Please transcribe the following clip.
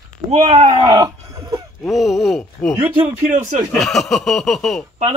우와! 오. 유튜브 필요 없어 그냥.